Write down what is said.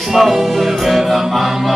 Schmaude, wer der Mama.